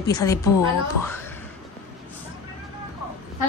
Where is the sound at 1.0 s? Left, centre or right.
Centre.